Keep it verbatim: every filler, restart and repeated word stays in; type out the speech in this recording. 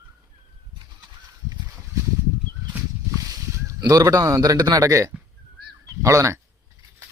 இந்த ஒரு பட்டம், இந்த ரெண்டு தானே அடக்கு, அவ்வளோதானே?